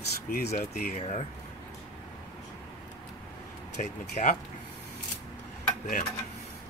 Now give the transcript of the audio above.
Squeeze out the air. Tighten the cap. Then.